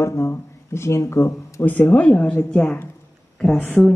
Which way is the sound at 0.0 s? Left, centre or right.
Left.